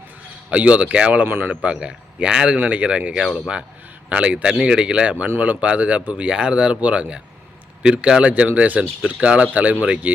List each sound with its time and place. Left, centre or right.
0.5 s speech: right
1.2 s a man's voice: right
1.6 s speech: centre
2.6 s speech: right
3.1 s speech: centre
3.3 s speech: centre